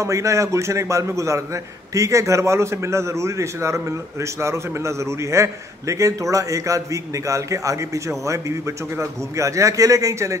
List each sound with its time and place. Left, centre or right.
0.0 s a man's voice: right